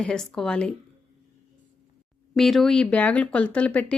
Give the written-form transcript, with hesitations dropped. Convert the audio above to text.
వేసుకోవాలి. మీరు ఈ బ్యాగులు కొలతలు పెట్టి